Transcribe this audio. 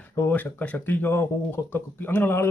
ഓ ഷക്ക ഷക്കിയോ ഓ hakka Kuki അങ്ങനെയുള്ള ആളുകൾ.